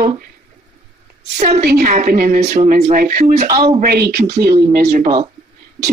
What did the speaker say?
Something happened in this woman's life who was already completely miserable to